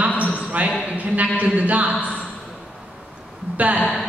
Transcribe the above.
Offices, right? We connected the dots. But